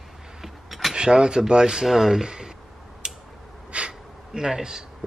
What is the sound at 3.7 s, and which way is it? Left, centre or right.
Gasp, right.